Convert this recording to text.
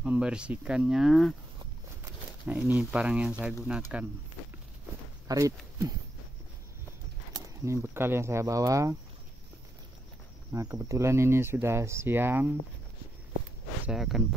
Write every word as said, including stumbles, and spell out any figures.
Membersihkannya. Nah, ini parang yang saya gunakan, arit. Ini bekal yang saya bawa. Nah, kebetulan ini sudah siang. Saya akan